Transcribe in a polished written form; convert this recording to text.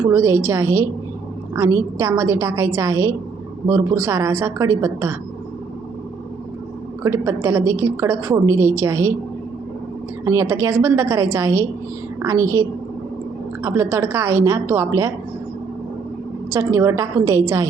फुलं द्यायचे आहे आणि त्यामध्ये टाकायचा आहे भरपूर सारा असा कढीपत्ता. कढीपत्त्याला देखील कडक फोडणी द्यायची आहे आणि आता गॅस बंद करायचा आहे आणि हे आपलं तडका आहे ना तो आपल्या चटणीवर टाकून द्यायचा आहे.